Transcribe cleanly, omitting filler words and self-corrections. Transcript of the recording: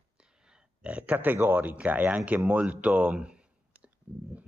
categorica e anche molto